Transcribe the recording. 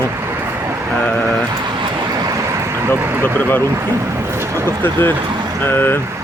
dobre warunki, no to wtedy